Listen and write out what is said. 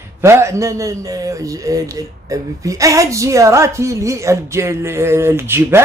في أحد زياراتي للجبال.